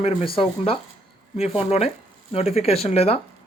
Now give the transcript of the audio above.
మీరు మిస్ అవ్వకుండా మీ ఫోన్లోనే నోటిఫికేషన్ లేదా.